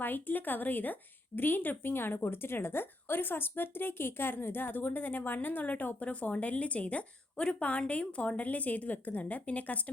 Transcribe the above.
വൈറ്റിൽ cover ചെയ്ത് green dripping ആണ് കൊടുത്തിട്ടുള്ളത്. ഒരു ഫസ്റ്റ് ബർത്ത്ഡേ കേക്കായിരുന്നു ഇത്. അതുകൊണ്ട് തന്നെ 1 എന്നുള്ള ടോപ്പർ ഫോണ്ടനിൽ ചെയ്ത് ഒരു പാണ്ടയും ഫോണ്ടനിൽ ചെയ്ത് വെക്കുന്നുണ്ട്. പിന്നെ കസ്റ്റമർ